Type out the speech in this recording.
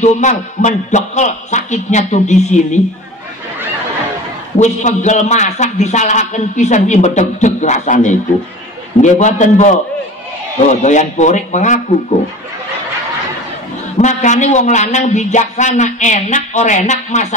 Tumang mendekel sakitnya tuh di sini. Wis pegel masak disalahkan pisan, wih medeg-deg rasane iku. Nggih boten, Bu? Oh, doyan purik mengaku kok. Makanya wong lanang bijaksana, enak ora enak.